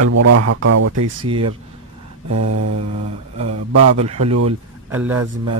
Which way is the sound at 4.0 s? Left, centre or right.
Centre.